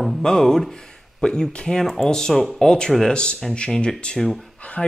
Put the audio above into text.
Mode, but you can also alter this and change it to